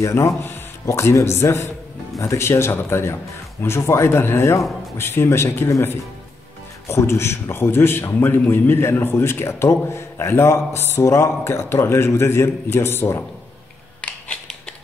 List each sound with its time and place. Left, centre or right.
0.0 s a man's voice: left
6.9 s a man's voice: left
14.0 s a sound: left